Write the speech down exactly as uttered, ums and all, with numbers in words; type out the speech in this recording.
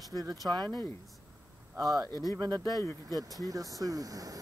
The Chinese. Uh, and even today, you can get tea to soothe you.